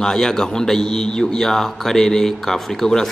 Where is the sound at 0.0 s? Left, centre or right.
Centre.